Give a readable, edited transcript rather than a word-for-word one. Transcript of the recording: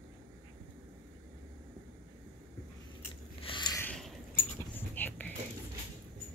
Snickers.